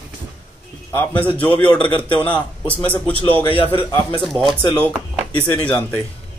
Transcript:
आप में से जो भी ऑर्डर करते हो ना, उसमें से कुछ लोग हैं या फिर आप में से बहुत से लोग इसे नहीं जानते।